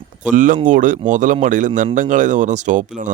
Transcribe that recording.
കൊല്ലങ്കോട് മുതലമടയിൽ നെണ്ടങ്കള എന്ന് പറയുന്ന സ്റ്റോപ്പിലാണ്.